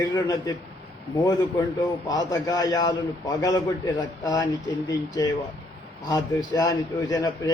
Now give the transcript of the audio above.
గిర్రున తిప్పి మోదుకుంటూ పాతగాయాలను పగలగొట్టి రక్తాన్ని చిందించేవాడు. ఆ దృశ్యాన్ని చూసిన.